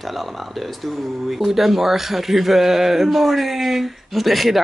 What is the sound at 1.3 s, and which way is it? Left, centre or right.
Speech, centre.